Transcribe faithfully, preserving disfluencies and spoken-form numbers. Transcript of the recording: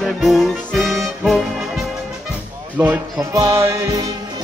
Musik kommt, Leute, kommt bei.